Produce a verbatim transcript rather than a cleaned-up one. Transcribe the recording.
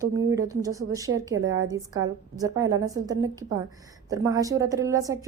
तो मी व्हिडिओ तुमच्यासोबत शेअर केला आहे आधीच काल, जर पाहिला नसेल तर नक्की पहा. तर महाशिवरात्रीलाच.